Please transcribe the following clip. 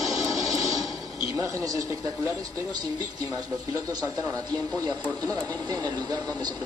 Imágenes espectaculares, pero sin víctimas. Los pilotos saltaron a tiempo y afortunadamente en el lugar donde se